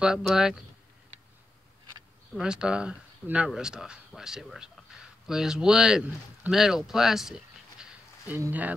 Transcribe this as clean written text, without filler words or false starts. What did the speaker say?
Black, rust off, not rust off. Why I say rust off? But it's wood, metal, plastic, and that.